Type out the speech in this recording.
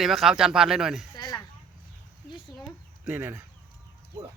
นี่แม่ขาวจานพันเลยหน่อยนี่ ใช่ล่ะ อยู่สูง นี่นี่นี่